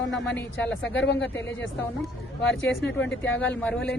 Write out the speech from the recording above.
ఉన్నామని చాలా సగర్వంగా తెలియజేస్తా ఉన్నాం. వారు చేసినటువంటి త్యాగాలు మరువలేని.